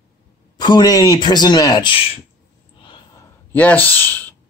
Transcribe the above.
Poonanny prison match. Yes.